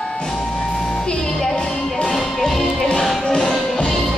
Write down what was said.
ひけひけひけひけひけ。